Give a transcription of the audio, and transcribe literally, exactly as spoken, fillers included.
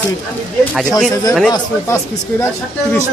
আচ্ছা, মানে পাঁচ পিস করে তিরিশ।